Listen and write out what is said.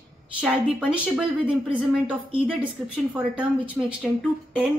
Shall be punishable with imprisonment of either description for a term which may extend to 10